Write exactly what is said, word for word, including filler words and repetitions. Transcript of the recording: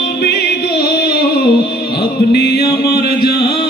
নবী গো, আপনি আমার জান।